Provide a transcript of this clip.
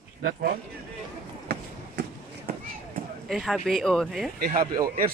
Dat van? EHBO, ya? EHBO.